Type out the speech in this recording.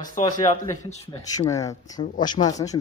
Oshyapti, lekin tushmayapti. Tushmayapti. Oshmasin.